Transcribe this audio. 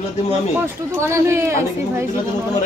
কষ্ট দুঃখ নিয়ে আইছি ভাই জীবন।